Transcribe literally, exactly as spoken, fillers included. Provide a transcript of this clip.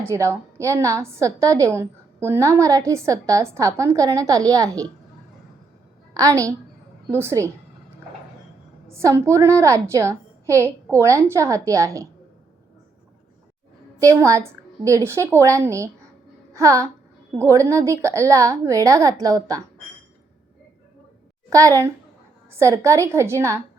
बाजीराव यांना सत्ता देऊन पुन्हा मराठी सत्ता स्थापन करण्यात आली आहे. आणि दुसरी, संपूर्ण राज्य हे कोळ्यांच्या हाती आहे. तेव्हाच दीडशे कोळ्यांनी हा घोडनदीला वेढा घातला होता. कारण सरकारी खजिना.